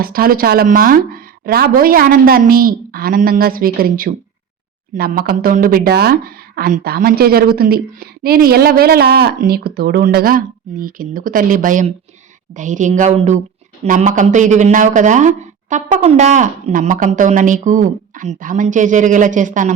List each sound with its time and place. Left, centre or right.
0.0 s speech: right